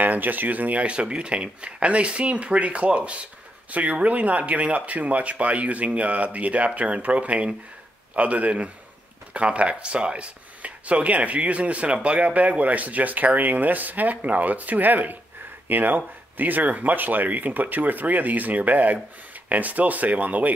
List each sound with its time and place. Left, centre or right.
0.0 s speech: right